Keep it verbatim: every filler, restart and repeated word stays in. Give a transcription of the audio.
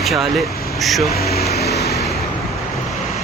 Hali şu.